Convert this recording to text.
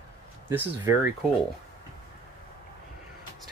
This is very cool. Let's